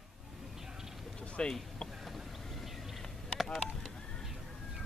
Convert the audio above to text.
8-6.